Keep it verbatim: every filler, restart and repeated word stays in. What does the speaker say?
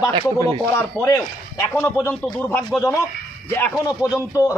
বাক্যগুলো করার পরেও এখনো পর্যন্ত দুর্ভাগ্যজনক যে এখনো পর্যন্ত।